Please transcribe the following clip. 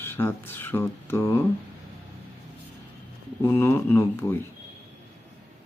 789।